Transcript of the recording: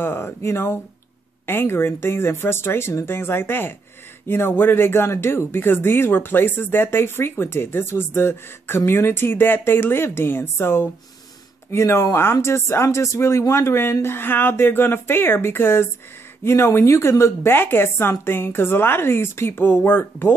You know, anger and things and frustration and things like that. You know, what are they going to do? Because these were places that they frequented. This was the community that they lived in. So, you know, I'm just really wondering how they're going to fare because, you know, when you can look back at something, because a lot of these people weren't born.